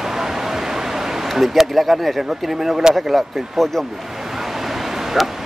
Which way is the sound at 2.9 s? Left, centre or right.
Centre.